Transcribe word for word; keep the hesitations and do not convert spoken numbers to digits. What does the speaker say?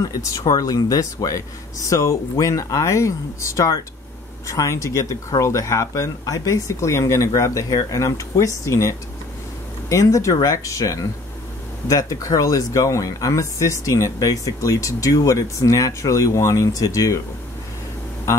It's twirling this way. So when I start trying to get the curl to happen, I basically am gonna grab the hair and I'm twisting it in the direction that the curl is going. I'm assisting it basically to do what it's naturally wanting to do.